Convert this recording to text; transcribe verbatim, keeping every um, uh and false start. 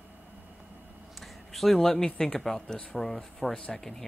Actually, let me think about this for a, for a second here.